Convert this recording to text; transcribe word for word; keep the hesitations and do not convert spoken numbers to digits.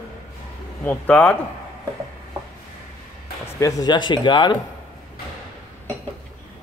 Montado. As peças já chegaram.